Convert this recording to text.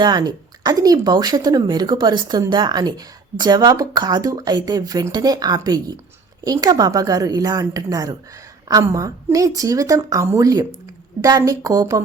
అని, అది నీ భవిష్యత్తును మెరుగుపరుస్తుందా అని. జవాబు కాదు అయితే వెంటనే ఆపేయి. ఇంకా బాబాగారు ఇలా అంటున్నారు, అమ్మ, నీ జీవితం అమూల్యం. దాన్ని కోపం,